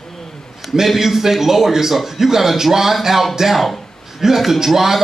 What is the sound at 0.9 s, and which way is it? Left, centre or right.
Speech, centre.